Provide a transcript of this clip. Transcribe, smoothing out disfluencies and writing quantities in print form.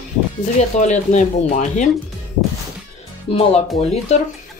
Две туалетные бумаги. Молоко литр.